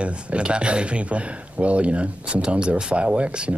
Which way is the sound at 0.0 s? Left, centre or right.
Right.